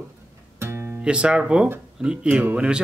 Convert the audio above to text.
ए sharp हो अनि ए हो। भनेपछि।